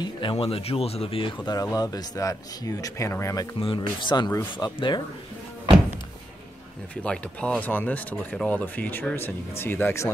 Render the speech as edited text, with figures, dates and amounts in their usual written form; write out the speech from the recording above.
And one of the jewels of the vehicle that I love is that huge panoramic moonroof sunroof up there. And if you'd like to pause on this to look at all the features, and you can see the excellent